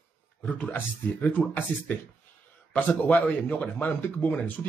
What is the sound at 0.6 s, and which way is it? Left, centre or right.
A man's voice, left.